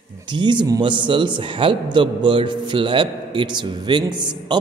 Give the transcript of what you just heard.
These muscles help the bird flap its wings.